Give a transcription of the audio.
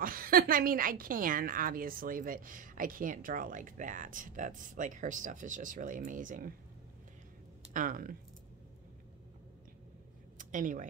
I mean, I can, obviously, but I can't draw like that. That's like, her stuff is just really amazing. Anyway.